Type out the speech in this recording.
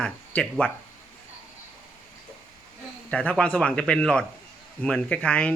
7 วัตต์ แต่ถ้าความสว่างจะเป็นหลอดเหมือนคล้ายๆ